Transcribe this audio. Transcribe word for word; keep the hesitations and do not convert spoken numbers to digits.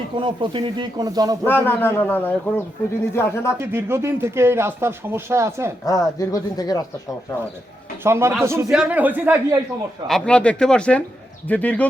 কোনো প্রতিনিধি, কোনো জনপ্রতিনিধি? না না না না না না, কোনো প্রতিনিধি আসে না। কি দীর্ঘদিন থেকে এই রাস্তার সমস্যায় আছেন? হ্যাঁ, দীর্ঘদিন থেকে রাস্তার সমস্যা আমাদের। সম্মানিত সুধী, চেয়ারম্যান হয়েছে থাকি এই সমস্যা। আপনারা দেখতে পাচ্ছেন যে দীর্ঘ।